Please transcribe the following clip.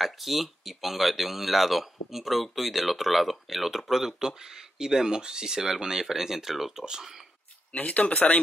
aquí y ponga de un lado un producto y del otro lado el otro producto y vemos si se ve alguna diferencia entre los dos. Necesito empezar a